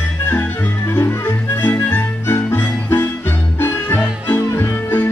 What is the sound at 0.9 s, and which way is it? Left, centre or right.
Music, left.